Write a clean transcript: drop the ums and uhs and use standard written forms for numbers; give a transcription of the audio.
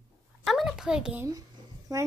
I'm gonna play a game right.